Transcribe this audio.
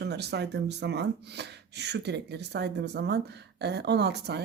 Şunları saydığımız zaman, şu direkleri saydığımız zaman 16 tane.